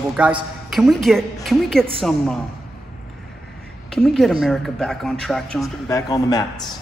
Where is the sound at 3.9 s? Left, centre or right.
Centre.